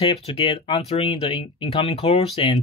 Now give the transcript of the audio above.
Tap to get answering the incoming calls and